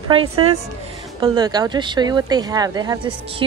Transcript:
Prices, but look, I'll just show you what they have. They have this cute